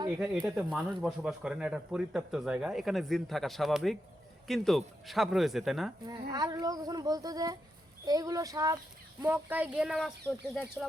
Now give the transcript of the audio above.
এটাতে মানুষ বসবাস করেন, এটা পরিত্যক্ত জায়গা, এখানে জিন থাকা স্বাভাবিক, কিন্তু সাপ রয়েছে, তাই না? হ্যাঁ, আর লোকজন বলতো যে এইগুলো সাপ মক্কায় গিয়ে নামাজ পড়তে যাচ্ছিল।